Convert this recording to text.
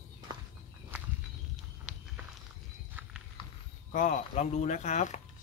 ก็ลองดูนะครับ